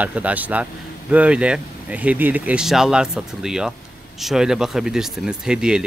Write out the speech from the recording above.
Arkadaşlar böyle hediyelik eşyalar satılıyor. Şöyle bakabilirsiniz, hediyelik.